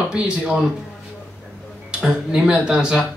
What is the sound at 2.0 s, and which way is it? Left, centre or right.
Speech, centre.